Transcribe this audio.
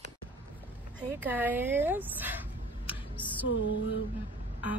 Hey guys, so I'm